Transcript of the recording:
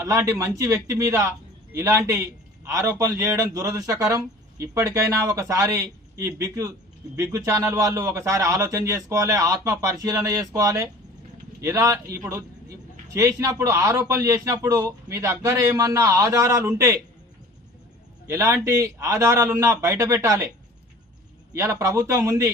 అలాంటి మంచి వ్యక్తి మీద ఇలాంటి ఆరోపణలు చేయడం దురదృష్టకరం. ఇప్పటికైనా ఒకసారి ఈ బిగ్గు ఛానల్ వాళ్ళు ఒకసారి ఆలోచన చేసుకోవాలి, ఆత్మ పరిశీలన చేసుకోవాలి. ఎలా ఇప్పుడు చేసినప్పుడు, ఆరోపణలు చేసినప్పుడు మీ దగ్గర ఏమన్నా ఆధారాలు ఉంటే, ఎలాంటి ఆధారాలున్నా బయట పెట్టాలి. ఇలా ప్రభుత్వం ఉంది.